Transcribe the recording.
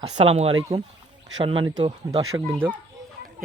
আসসালামু আলাইকুম সম্মানিত দর্শকবৃন্দ।